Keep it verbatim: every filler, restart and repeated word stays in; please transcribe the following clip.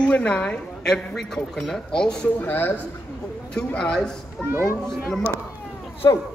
And I, every coconut also has two eyes, a nose, and a mouth. So.